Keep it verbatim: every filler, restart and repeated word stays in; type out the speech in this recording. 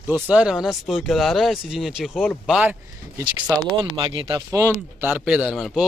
Do'stlar, mana stoykalari, сиденье чехол, bar, ichki salon, magnitofon, torpeda mana.